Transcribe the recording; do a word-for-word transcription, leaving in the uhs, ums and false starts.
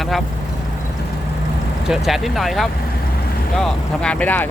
ครับ เฉอะแฉะนิดหน่อยครับ ก็ทำงานไม่ได้